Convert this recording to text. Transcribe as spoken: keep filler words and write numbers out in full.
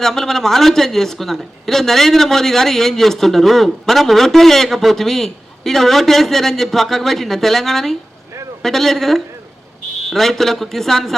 అమలు మనం ఆలోచన చేసుకున్నాను. ఈరోజు నరేంద్ర మోదీ గారు ఏం చేస్తున్నారు? మనం ఓటే వేయకపోతుంది, ఈడ ఓటేస్తేనని చెప్పి పక్కకు పెట్టిండ తెలంగాణని? పెట్టలేదు కదా. రైతులకు కిసాన్.